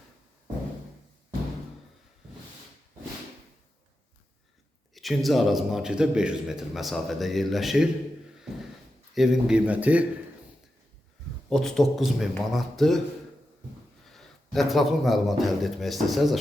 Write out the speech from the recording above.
İkinci Araz marketə 500 metr məsafədə yerləşir. Evin qiyməti 39 min manatdır. Ətraflı məlumat əldə etmək istəsəniz.